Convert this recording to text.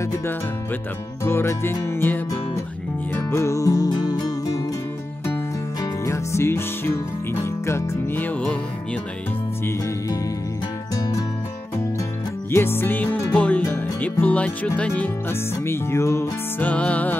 Никогда в этом городе не был, не был. Я все ищу и никак мне его не найти. Если им больно, не плачут они, а смеются.